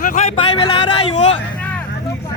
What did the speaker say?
ค่อยๆไปเวลาได้อยู่